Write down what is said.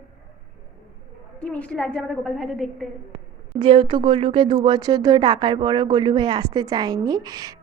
কি মিষ্টি লাগছে আমাদের গোপাল ভাইদের দেখতে। যেহেতু গোলুকে 2 বছর ধরে ডাকার পরেও গোলু ভাই আসতে চায়নি।